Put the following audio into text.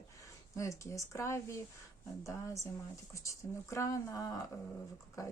Вони такі яскраві, да, займають якусь частину екрана, викликають.